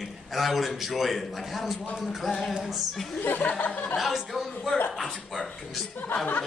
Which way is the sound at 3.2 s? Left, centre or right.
Left.